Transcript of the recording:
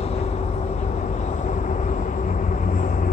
(no speech)